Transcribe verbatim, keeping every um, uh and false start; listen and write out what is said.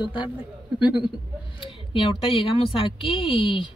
Tarde. Y ahorita llegamos aquí y.